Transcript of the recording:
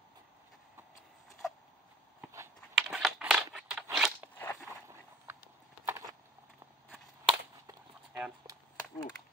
Ooh.